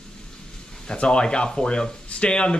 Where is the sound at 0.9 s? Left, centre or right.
Left.